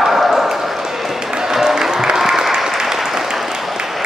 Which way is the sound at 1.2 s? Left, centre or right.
Centre.